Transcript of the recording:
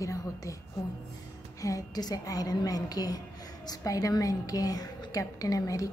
होते हैं, जैसे आयरन मैन के, स्पाइडर मैन के, कैप्टन अमेरिका।